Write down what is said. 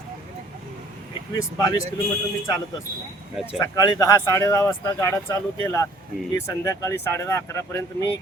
21-22 kilometre मी चालत असतो. सकाळी 10, 10:30 वाजता गाडा चालू केला की संध्याकाळी 10:30, 11 पर्यंत मी.